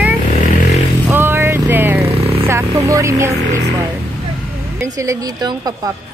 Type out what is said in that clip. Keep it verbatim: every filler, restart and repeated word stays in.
Or there. Sa Komori Milk Tea Bar. Meron sila ditong pa-pop.